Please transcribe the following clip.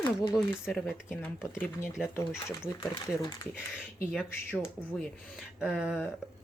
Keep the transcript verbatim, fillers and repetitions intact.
Вологі серветки нам потрібні для того, щоб витерти руки. І якщо ви е,